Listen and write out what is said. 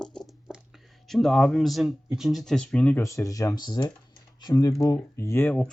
Şimdi abimizin ikinci tespihini göstereceğim size. Şimdi bu Y30.